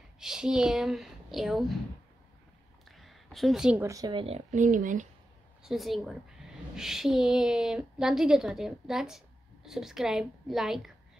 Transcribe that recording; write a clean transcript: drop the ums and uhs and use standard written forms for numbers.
Și eu sunt singur, se vede, nu-i nimeni. Sunt singur. Și, dar întâi de toate, dați subscribe, like.